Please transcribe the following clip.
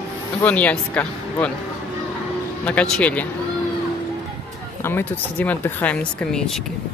Вон Яська, вон, на качели. А мы тут сидим, отдыхаем на скамеечке.